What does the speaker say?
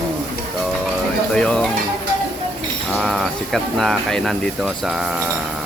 So, ito yung sikat na kainan dito sa